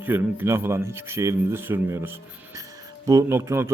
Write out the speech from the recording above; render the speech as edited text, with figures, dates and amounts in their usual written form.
Günah olan hiçbir şey elimize sürmüyoruz. Bu nokta nokta.